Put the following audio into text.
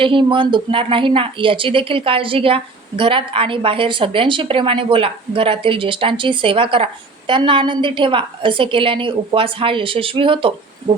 मन दुखणार नाही ना, याची देखील काळजी घ्या. घरात आणि बाहेर सगळ्यांशी प्रेमाने बोला. घरातील ज्येष्ठांची सेवा करा, त्यांना आनंदी ठेवा. असे केल्याने उपवास हा यशस्वी होतो.